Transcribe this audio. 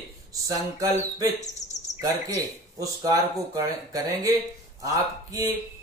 संकल्पित करके उस कार्य को करेंगे, आपकी।